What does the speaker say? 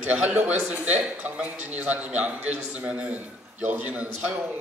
이렇게 하려고 했을 때 강명진 이사님이 안 계셨으면은 여기는 사용.